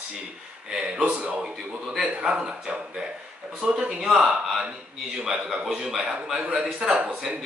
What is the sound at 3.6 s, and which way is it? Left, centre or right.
Speech, centre.